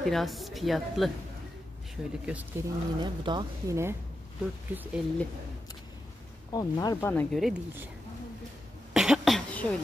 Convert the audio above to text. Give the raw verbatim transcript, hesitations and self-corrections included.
Biraz fiyatlı. Şöyle göstereyim yine. Bu da yine dört yüz elli. Onlar bana göre değil. Şöyle.